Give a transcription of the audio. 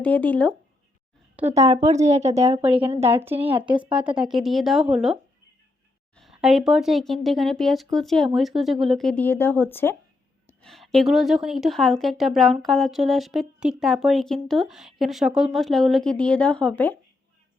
দিয়ে দিল। তো তারপর জিরাটা দেওয়ার পর এখানে দারচিনি আর তেজপাতাটাকে দিয়ে দেওয়া হলো। আর এই পর্যায়ে কিন্তু এখানে পেঁয়াজ কুচি আর মরিচ কুচিগুলোকে দিয়ে দেওয়া হচ্ছে। এগুলো যখন একটু হালকা একটা ব্রাউন কালার চলে আসবে, ঠিক তারপরে কিন্তু এখানে সকল মশলাগুলোকে দিয়ে দেওয়া হবে।